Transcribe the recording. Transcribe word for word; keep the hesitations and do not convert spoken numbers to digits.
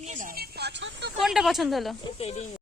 কোনটা পছন্দ হলো?